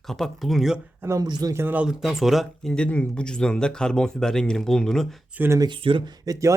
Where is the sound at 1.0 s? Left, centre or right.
Right.